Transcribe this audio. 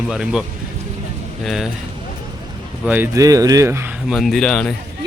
പറയുമ്പോൾ. അപ്പോൾ ഇത് ഒരു മന്ദിരമാണ്.